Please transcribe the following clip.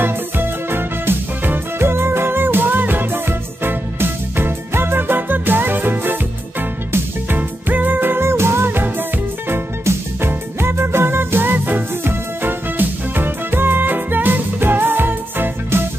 Really, really wanna dance. Never got to dance with you. Really, really wanna dance. Never gonna dance with you. Dance, dance, dance.